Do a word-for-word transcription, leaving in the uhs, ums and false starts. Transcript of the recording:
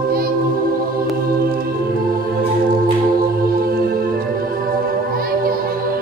(no speech)